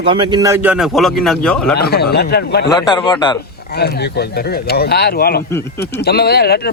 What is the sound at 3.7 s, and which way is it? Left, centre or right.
Speech, left.